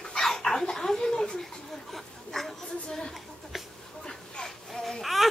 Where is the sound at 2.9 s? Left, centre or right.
Centre.